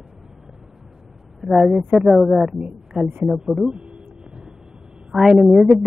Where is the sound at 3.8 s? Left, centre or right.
Right.